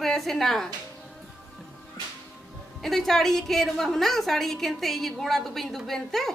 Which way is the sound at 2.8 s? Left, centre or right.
Centre.